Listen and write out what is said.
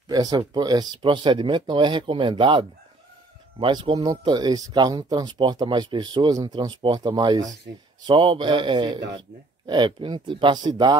Esse procedimento não é recomendado, mas como esse carro não transporta mais pessoas, não transporta mais, assim, só cidade, né? Para a cidade.